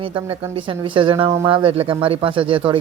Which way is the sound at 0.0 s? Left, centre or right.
Right.